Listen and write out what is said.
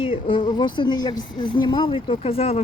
Восени як знімали, то казала,